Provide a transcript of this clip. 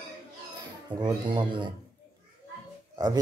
Good mummy. अभी।